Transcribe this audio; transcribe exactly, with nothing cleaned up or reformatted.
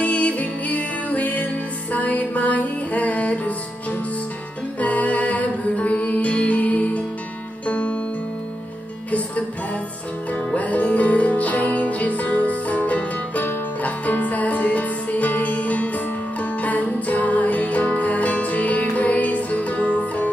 Leaving you inside my head is just a memory. 'Cause the past, well, it changes us. Nothing's as it seems, and time can't erase the love.